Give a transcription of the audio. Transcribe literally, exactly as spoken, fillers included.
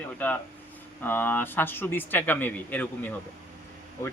ওটা সাতশো বিশ টাকা মেবি, এরকমই হবে।